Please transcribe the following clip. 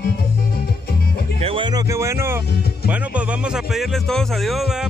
Qué bueno, qué bueno. Bueno, pues vamos a pedirles todos a Dios, ¿verdad?